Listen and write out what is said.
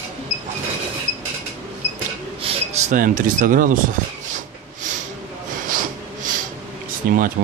Ставим 300 градусов. Снимать.